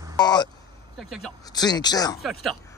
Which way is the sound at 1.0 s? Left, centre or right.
Centre.